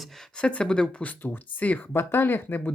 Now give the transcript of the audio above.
Все це буде впусту. В цих баталіях не буде.